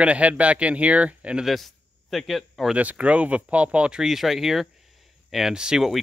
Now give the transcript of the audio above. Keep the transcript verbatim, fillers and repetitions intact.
We're gonna head back in here into this thicket or this grove of pawpaw trees right here and see what we